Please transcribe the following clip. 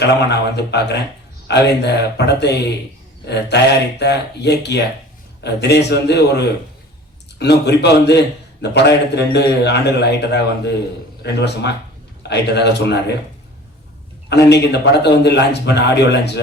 களமாக நான் வந்து பார்க்குறேன். ஆகவே இந்த படத்தை தயாரித்த இயக்கிய தினேஷ் வந்து ஒரு இன்னும் குறிப்பாக வந்து இந்த படம் எடுத்து 2 ஆண்டுகள் ஆயிட்டதாக வந்து 2 வருஷமாக ஆயிட்டதாக சொன்னார். ஆனால் இன்றைக்கி இந்த படத்தை வந்து லான்ச் பண்ண ஆடியோ லான்ச்சில்.